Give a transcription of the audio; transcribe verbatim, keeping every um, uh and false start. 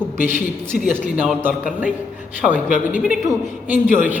খুব বেশি সিরিয়াসলি নেওয়ার দরকার নেই, স্বাভাবিকভাবে নেবেন, একটু এনজয়।